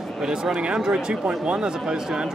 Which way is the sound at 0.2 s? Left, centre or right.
Right.